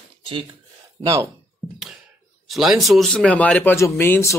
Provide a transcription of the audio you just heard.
ठीक। Now line source में हमारे पास जो मेन।